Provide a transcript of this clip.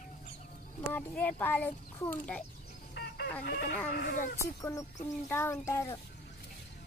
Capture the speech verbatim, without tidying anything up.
మాటివే పాలు ఎక్కువ ఉంటాయి, అందుకనే అందరూ వచ్చి కొనుక్కుంటా ఉంటారు.